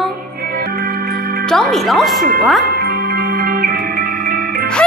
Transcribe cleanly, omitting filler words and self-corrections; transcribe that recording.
找米老鼠啊！